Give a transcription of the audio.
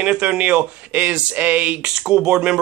Kenneth O'Neill is a school board member.